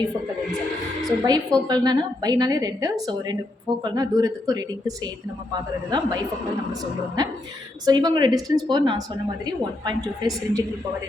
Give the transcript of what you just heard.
Bifocal lens. So பைஃபோக்கல்னா biennale ரெண்டு. So ரெண்டு ஃபோக்கல்னால் தூரத்துக்கும் ரீடிங்க்கும் சேர்த்து நம்ம பார்க்குறது தான் பைஃபோக்கல் நம்ம சொல்லுவாங்க. ஸோ இவங்களோட டிஸ்டன்ஸ் பவர் நான் சொன்ன மாதிரி 1.25 சிலிண்ட்ரிக்கல் பவர்.